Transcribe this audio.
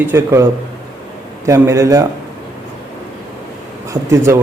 हत्तीचे कळप त्या मेलेल्या हत्तीजवळ.